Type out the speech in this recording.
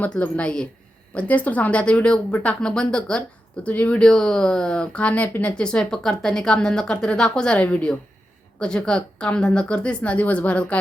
मतलब नाही आहे. पण तेच तुला सांगते, आता व्हिडिओ टाकणं बंद कर. तर तुझे व्हिडिओ खाण्यापिण्याचे, स्वयंपाक करताना, कामधंदा करताना दाखव जरा व्हिडिओ. कसे का कामधंदा करतेस ना दिवसभरात काय.